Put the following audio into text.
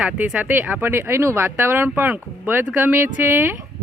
સાથે સાથે આપણને અહીંનું વાતાવરણ પણ ખૂબ જ ગમે છે.